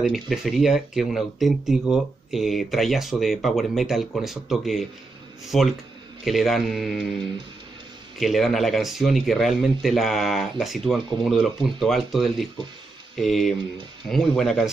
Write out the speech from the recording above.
De mis preferidas, que es un auténtico trayazo de power metal con esos toques folk que le dan a la canción y que realmente la sitúan como uno de los puntos altos del disco. Muy buena canción.